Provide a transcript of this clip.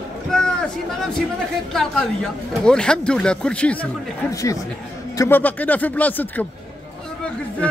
سيمانه بسيمانه كيطلع القضية. والحمد لله كل شيء زين، كل شيء زين. أنتم باقينا في بلاصتكم.